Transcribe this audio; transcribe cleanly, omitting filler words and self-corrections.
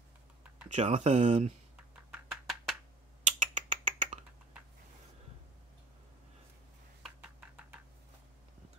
Jonathan.